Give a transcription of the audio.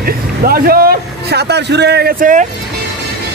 দর্শক, সাঁতার শুরু হয়ে গেছে।